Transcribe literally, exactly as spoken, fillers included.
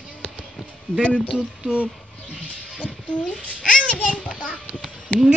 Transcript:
Udah ditutup. Betul. Ah, ngerjain foto. Enggak.